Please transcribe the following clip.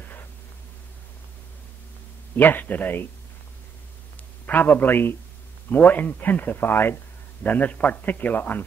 Yesterday, probably more intensified than this particular.